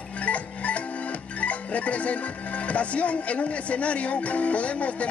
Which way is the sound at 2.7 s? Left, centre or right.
Left.